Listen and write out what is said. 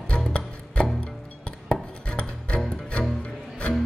(no speech)